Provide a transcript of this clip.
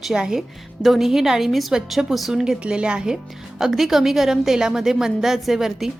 आहे. दोन्हीही डाळी मी स्वच्छ पुसून घेतलेल्या आहे. अगदी कमी गरम तेलामध्ये मंद आचेवरती.